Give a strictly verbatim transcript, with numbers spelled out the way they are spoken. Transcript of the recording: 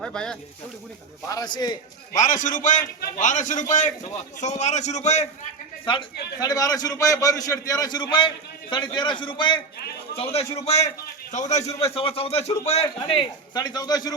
बाराशे. बाराशे रुपये, बाराशे रुपये, सव्वा बाराशे रुपये, साडे साडे बाराशे रुपये, बरुशेठ तेराशे रुपये, साडे तेराशे रुपये, चौदाशे रुपये, चौदाशे रुपये, सव्वा चौदाशे रुपये, साडे चौदाशे.